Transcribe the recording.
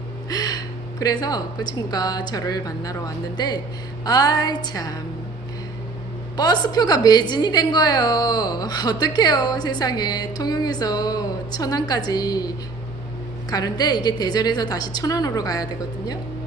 그래서 그 친구가 저를 만나러 왔는데, 아이 참, 버스표가 매진이 된 거예요. 어떡해요, 세상에. 통영에서 천안까지 가는데 이게 대전에서 다시 천안으로 가야 되거든요.